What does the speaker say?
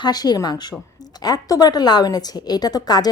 খাসির মাংস। এত বড় একটা লাউ এনেছে, এটা তো কাজে।